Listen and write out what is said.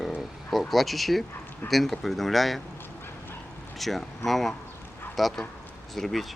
Плачучи, дитинка повідомляє, що мама, тато, зробіть.